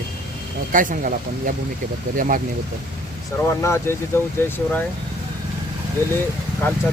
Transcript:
काय सांगाल आपण या भूमिकेबद्दल, या मागणीबद्दल? सर्वांना जय जिजाऊ, जय शिवराय. गेले कालच्या.